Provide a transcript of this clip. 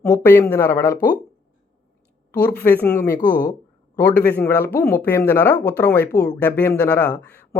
38.5 వెడల్పు. తూర్పు ఫేసింగ్ మీకు రోడ్డు ఫేసింగ్ వెడల్పు 38.5, ఉత్తరం వైపు 78.5.